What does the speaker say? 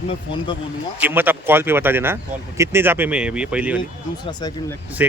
मैं फोन पे बोलूंगा. कीमत आप कॉल पे बता देना. कॉल पर. कितने जापे में है अभी ये पहली वाली? दूसरा, सेकंड लैक्टेशन.